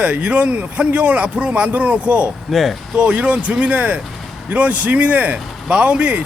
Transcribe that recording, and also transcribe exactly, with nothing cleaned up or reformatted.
이런 환경을 앞으로 만들어 놓고 네. 또 이런 주민의 이런 시민의 마음이.